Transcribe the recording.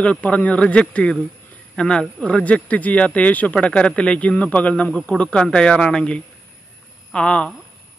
പറഞ്ഞ് റിജക്റ്റ് ചെയ്തു. എന്നാൽ റിജക്റ്റ് ചെയ്യാത്ത യേശുപ്പയുടെ കരത്തിലേക്ക് ഇന്ന് പകൽ നമുക്ക് കൊടുക്കാൻ തയ്യാറാണെങ്കിൽ ആ